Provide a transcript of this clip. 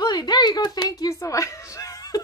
There you go. Thank you so much.